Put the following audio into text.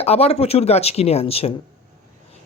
আবার প্রচুর গাছ কিনে আনছেন।